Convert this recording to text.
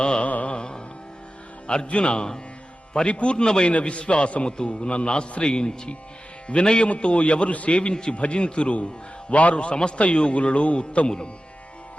అర్జున, పరిపూర్ణమైన విశ్వాసముతో నన్ను ఆశ్రయించి వినయముతో ఎవరు సేవించి భజింతురో వారు సమస్త యోగులలో ఉత్తములు.